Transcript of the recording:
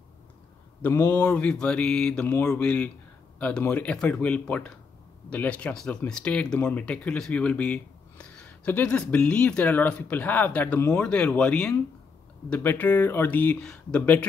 The more we worry, the more effort we'll put, the less chances of mistake, the more meticulous we will be. So there's this belief that a lot of people have that the more they're worrying, the better, or the better